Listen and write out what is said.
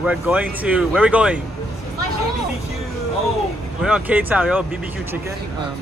We're going to, where are we going? BBQ. Oh, we're on K-Town, yo, BBQ chicken.